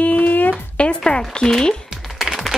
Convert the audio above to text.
Esta aquí.